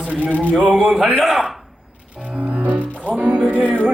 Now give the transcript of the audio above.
다스리는 영원하려나. 권백의.